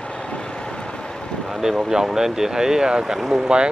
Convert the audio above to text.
Đi một vòng để anh chị thấy cảnh buôn bán.